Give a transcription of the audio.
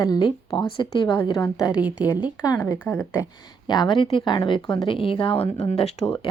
ಅಲ್ಲಿ ಪಾಸಿಟಿವ್ ಆಗಿರುವಂಥ ರೀತಿಯಲ್ಲಿ ಕಾಣಬೇಕಾಗುತ್ತೆ. ಯಾವ ರೀತಿ ಕಾಣಬೇಕು ಅಂದರೆ, ಈಗ ಒಂದಷ್ಟು.